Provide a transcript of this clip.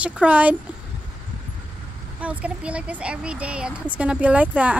She cried. Oh, it's gonna be like this every day. It's gonna be like that.